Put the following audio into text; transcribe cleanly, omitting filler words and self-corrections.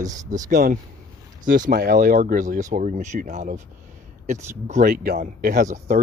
This gun, so this is my LAR Grizzly. This is what we're gonna be shooting out of. It's a great gun. It has a